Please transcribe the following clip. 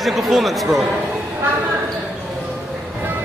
Performance, bro.